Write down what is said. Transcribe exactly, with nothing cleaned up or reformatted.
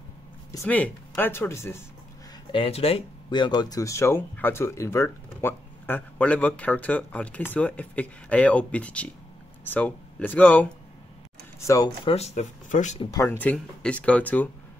It's me, I Tortoises, and today we are going to show how to invert one, uh, whatever character on K C O F X A O B T G. So let's go. So first, the first important thing is go to